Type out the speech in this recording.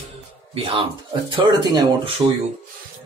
be harmed. A third thing I want to show you.